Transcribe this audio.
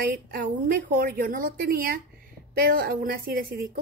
Aún mejor, yo no lo tenía, pero aún así decidí.